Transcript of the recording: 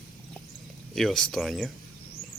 І останнє.